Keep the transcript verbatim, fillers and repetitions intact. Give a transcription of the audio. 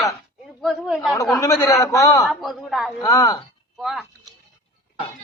இது பொதுவு இல்ல. உனக்கு ஒண்ணுமே தெரியாதாக்கும்? பொதுவுடா அது. ஆ. போ.